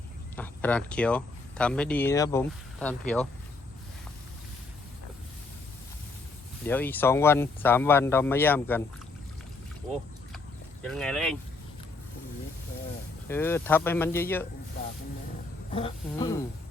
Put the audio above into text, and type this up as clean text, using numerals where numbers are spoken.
อ่ะพรานเขียวทำให้ดีนะครับผมพรานเขียว เดี๋ยวอีก2 วัน 3 วันเรามาย่ามกัน โอ้ยังไงแล้วเอง เออ ทับให้มันเยอะๆ